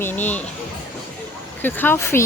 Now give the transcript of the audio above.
มีนี่ คือเข้าฟรี